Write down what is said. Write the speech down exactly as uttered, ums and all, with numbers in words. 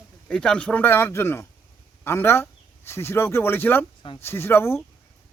এই ট্রান্সফর্মারটা আনার জন্য আমরা শিশিরবাবুকে বলেছিলাম, শিশিরবাবু।